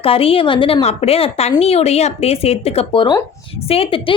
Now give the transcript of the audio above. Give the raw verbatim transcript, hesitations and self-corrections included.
கறியை வந்து நம்ம அப்படியே அந்த தண்ணியோடையே அப்படியே சேர்த்துக்க போகிறோம். சேர்த்துட்டு.